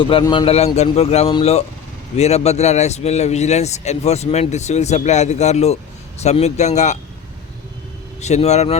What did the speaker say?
తూప్రాన్ మండలం గన్పూర్ గ్రామంలో Veerabhadra rice mill vigilance enforcement civil supply అధికారులు సంయుక్తంగా శనివారం నాడు.